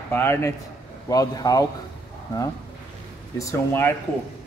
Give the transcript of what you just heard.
Barnett, Wild Hawk, né? Esse é um arco.